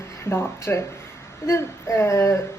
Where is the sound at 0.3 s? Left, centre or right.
Left.